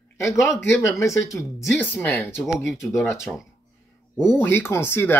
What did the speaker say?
And God gave a message to this man to go give to Donald Trump, who he considered.